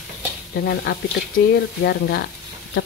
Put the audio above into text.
Dengan api kecil biar nggak